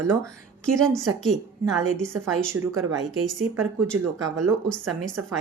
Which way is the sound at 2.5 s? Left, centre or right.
Right.